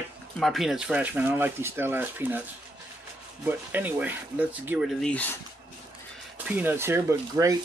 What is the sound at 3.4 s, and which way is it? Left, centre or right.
Speech, centre.